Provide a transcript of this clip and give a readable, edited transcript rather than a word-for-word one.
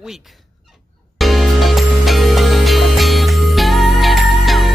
Week.